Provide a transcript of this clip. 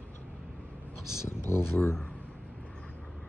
Subwoofer.